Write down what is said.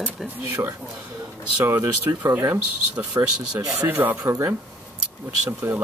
Sure. So there's three programs. So the first is a Freedraw program, which simply